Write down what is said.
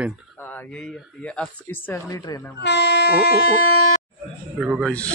हाँ यही है, ये इससे अगली ट्रेन है हमारी। ओ ओ ओ देखो गाइस।